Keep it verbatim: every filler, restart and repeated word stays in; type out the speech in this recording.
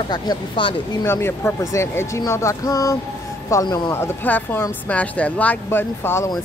I can help you find it. Email me at purpresent at gmail dot com. Follow me on my other platforms. Smash that like button. Follow and